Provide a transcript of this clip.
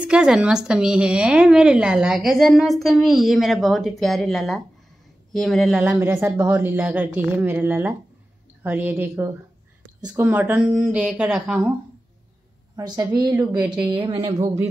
इसका जन्माष्टमी है, मेरे लाला का जन्माष्टमी। ये मेरा बहुत ही प्यारे लाला, ये मेरा लाला मेरे साथ बहुत लीला करती है मेरा लाला। और ये देखो उसको मटन दे कर रखा हूँ और सभी लोग बैठे हैं। मैंने भोग भी।